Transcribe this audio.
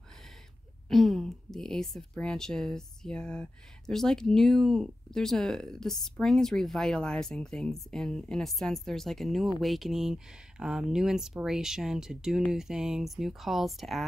The Ace of Branches, yeah. There's like the spring is revitalizing things. In a sense, there's like a new awakening, new inspiration to do new things, new calls to